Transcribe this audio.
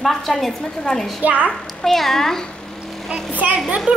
Macht Can jetzt mit oder nicht? Ja. Ja.